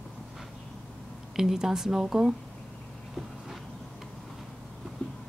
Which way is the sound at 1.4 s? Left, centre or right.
Centre.